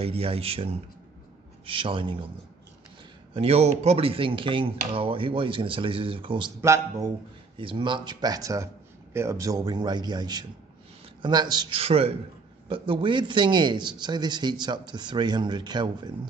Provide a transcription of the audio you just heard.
Radiation shining on them. And you're probably thinking, oh, what he's going to tell us is, of course, the black ball is much better at absorbing radiation. And that's true. But the weird thing is, say this heats up to 300 kelvins.